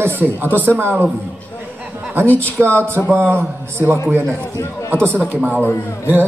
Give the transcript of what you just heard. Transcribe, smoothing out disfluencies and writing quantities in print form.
Si, a to se málo ví. Anička třeba si lakuje nechty. A to se taky málo ví.